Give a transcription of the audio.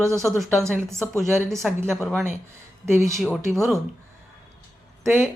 जसं दृष्टांत सांगितलं तसं पुजारींनी सांगितल्याप्रमाणे देवीची ओटी भरून ते.